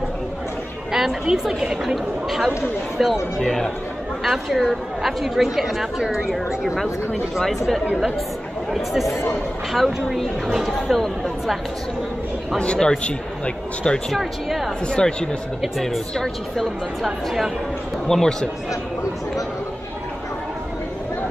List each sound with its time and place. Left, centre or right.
0.9 s a woman's voice: centre
12.5 s speech: centre
14.1 s a woman's voice: centre
14.9 s speech: centre
15.6 s a woman's voice: centre